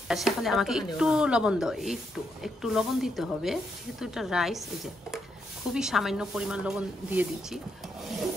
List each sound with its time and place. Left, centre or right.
0.1 s speech: centre
5.7 s speech: centre